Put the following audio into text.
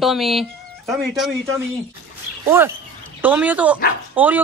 Tommy Tommy Tommy Tommy. ओए Tommy तो और।